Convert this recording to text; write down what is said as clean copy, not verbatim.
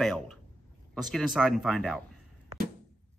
Failed. Let's get inside and find out.